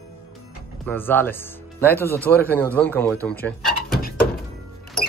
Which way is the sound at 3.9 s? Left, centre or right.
Left.